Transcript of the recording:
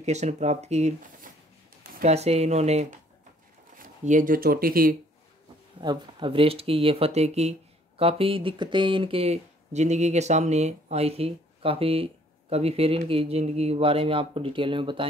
प्राप्त की, कैसे इन्होंने ये जो चोटी थी अब एवरेस्ट की ये फतेह की। काफ़ी दिक्कतें इनके ज़िंदगी के सामने आई थी। काफ़ी कभी फिर इनकी ज़िंदगी के बारे में आपको डिटेल में बताएं।